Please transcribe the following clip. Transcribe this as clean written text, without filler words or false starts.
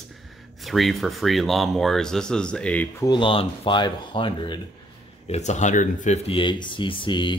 Three for free lawnmowers. This is a Poulan 500. It's 158 cc.